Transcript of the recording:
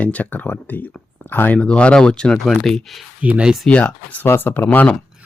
చక్రవర్తి. ఆయన ద్వారా వచ్చినటువంటి ఈ నైసియా విశ్వాస ప్రమాణం.